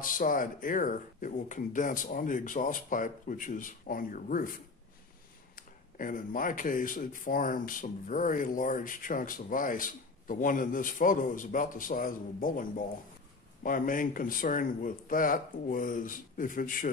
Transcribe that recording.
Outside air, it will condense on the exhaust pipe, which is on your roof. And in my case, it formed some very large chunks of ice. The one in this photo is about the size of a bowling ball. My main concern with that was if it should